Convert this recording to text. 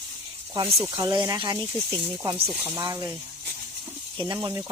ความสุขเขาเลยนะคะ นี่คือสิ่งมีความสุขเขามากเลย เห็นน้ำมนต์มีความ